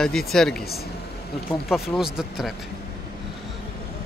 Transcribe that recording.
هادي تاركيس البومبا في الوسط الطريق.